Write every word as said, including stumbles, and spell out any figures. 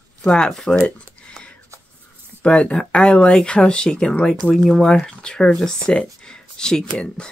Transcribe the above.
Flat foot. But I like how she can, like when you want her to sit, she can.